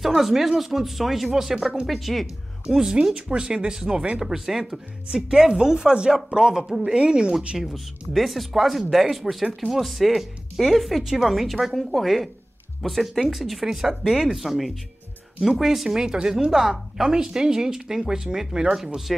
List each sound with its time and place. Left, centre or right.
0.0 s speech: centre
2.6 s speech: centre
4.2 s speech: centre
7.5 s speech: centre